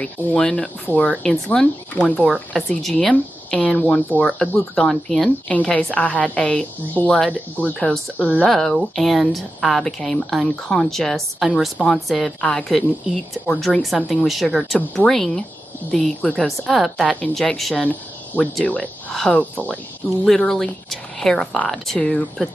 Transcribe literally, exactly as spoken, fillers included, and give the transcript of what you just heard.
One for insulin, one for a C G M, and one for a glucagon pen in case I had a blood glucose low and I became unconscious, unresponsive. I couldn't eat or drink something with sugar to bring the glucose up. That injection would do it, hopefully. Literally terrified to put